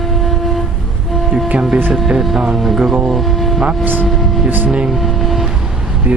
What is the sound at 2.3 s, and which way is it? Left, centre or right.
Speech, centre.